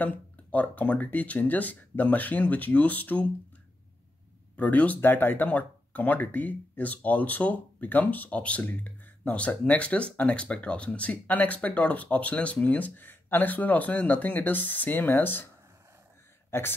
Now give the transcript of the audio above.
Or commodity changes, the machine which used to produce that item or commodity is also becomes obsolete. Now next is unexpected obsolescence. See, unexpected obsolescence means, unexpected obsolescence is nothing, it is same as